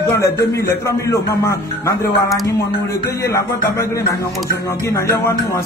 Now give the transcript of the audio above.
Dans les 2000, les 3000, oh maman. Nandre wala ni monu le keye la kota pegre na nyomo sonyo kina ye wanu.